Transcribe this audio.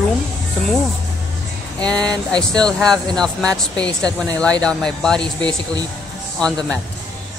Room to move, and I still have enough mat space that when I lie down, my body is basically on the mat.